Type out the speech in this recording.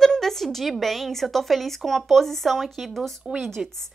Eu não decidi bem se eu tô feliz com a posição aqui dos widgets.